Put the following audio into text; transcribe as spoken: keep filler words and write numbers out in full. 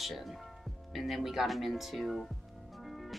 And then we got him into.